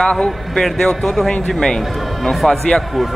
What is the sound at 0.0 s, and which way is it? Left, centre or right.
A man's voice, centre.